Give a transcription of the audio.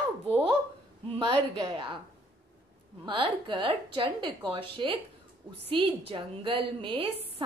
वो मर गया। मरकर चंड कौशिक उसी जंगल में।